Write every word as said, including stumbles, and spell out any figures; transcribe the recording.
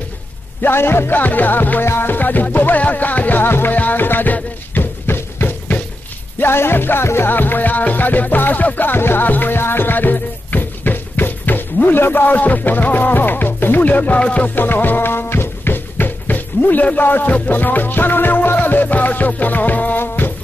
Ya ye kariya ko ya kadi bobo ya kariya ko ya kadi. Ya ye kariya ko ya kadi paso kariya ko ya kadi. Mule bawo so kɔnɔ, mule bawo so kɔnɔ, mule bawo so kɔnɔ, sanu ni wara le bawo so kɔnɔ.